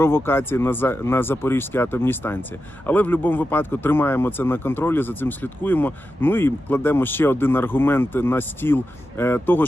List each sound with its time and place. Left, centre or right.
0.0 s speech: centre